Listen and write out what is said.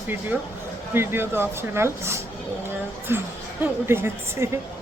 Video তো optional, উঠে যাচ্ছে।